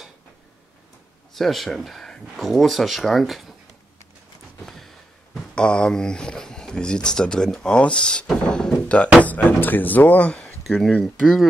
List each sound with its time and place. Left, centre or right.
1.3 s speech: centre
4.6 s speech: centre
10.8 s speech: centre